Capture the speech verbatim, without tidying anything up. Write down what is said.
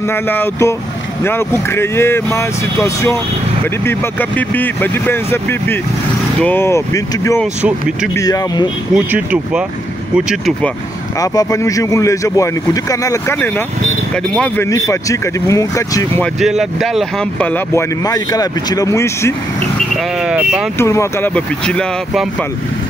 Canal to nyala ku créer ma situation badi bibaka bibi, badi benza bibi to bintu byonso bitu biyamu kuchitupa kuchitupa. Apa pa mujingu kunuleja bwani kudi kanala kanena kadi mwa avenue Fatshi kadi bumunkatshi mwa diela dala hampala bwani mayi kala pichila mwishi, uh, bantu mwakala bapichila pampala.